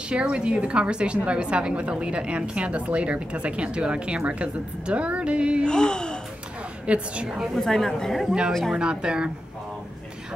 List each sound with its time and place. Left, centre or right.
0.1 s a woman's voice: centre
5.7 s speech: centre
6.9 s a woman's voice: centre
7.5 s a woman's voice: centre
8.3 s a woman's voice: centre